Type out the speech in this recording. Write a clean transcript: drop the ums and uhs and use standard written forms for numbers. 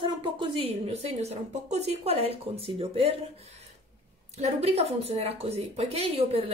Sarà un po' così, il mio segno sarà un po' così, qual è il consiglio per? La rubrica funzionerà così, poiché io per